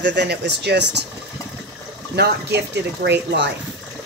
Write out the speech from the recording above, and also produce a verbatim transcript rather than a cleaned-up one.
Than it was just not gifted a great life.